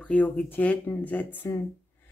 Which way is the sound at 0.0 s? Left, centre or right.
Left.